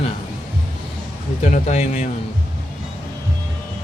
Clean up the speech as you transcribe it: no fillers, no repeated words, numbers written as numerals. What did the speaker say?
Dito na tayo ngayon.